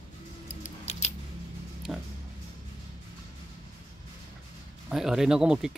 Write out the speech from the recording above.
Đấy, ở đây nó có một cái.